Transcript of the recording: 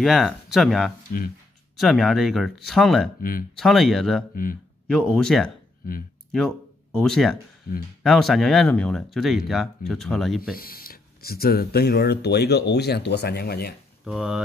圆这面，这面这一根长的，长的叶子，有凹陷，有凹陷，然后三角圆是没有的，就这一点就错了一倍。这等于说是多一个凹陷，多3000块钱。多。